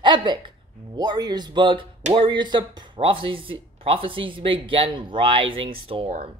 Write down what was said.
Epic! Warriors Book, Warriors of Prophecies Begin Rising Storm.